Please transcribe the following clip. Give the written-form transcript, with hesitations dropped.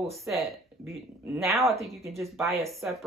Set. Now I think you can just buy a separate.